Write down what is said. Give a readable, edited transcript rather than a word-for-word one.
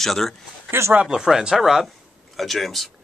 Each other. Here's Rob LaFrance. Hi, Rob. Hi, James.